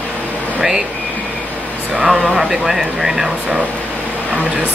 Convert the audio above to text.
Right? So I don't know how big my head is right now, so I'm gonna just